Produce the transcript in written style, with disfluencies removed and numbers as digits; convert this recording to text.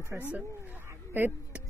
Impressive. It.